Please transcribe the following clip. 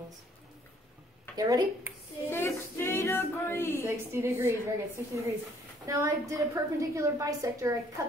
Get ready? 60 degrees. 60 degrees, very good, 60 degrees. Now I did a perpendicular bisector. I cut